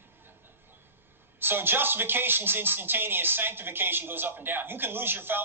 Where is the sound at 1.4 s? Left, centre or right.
Right.